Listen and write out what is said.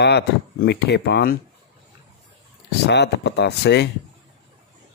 7 मीठे पान, 7 पतासे।